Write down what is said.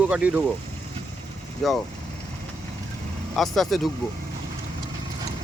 কাটিয়ে ঢোকো, যাও, আস্তে আস্তে ঢুকবো।